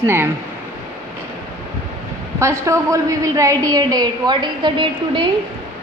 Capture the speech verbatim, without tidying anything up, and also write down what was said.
Name. First of all, we will write here date. What is the date today?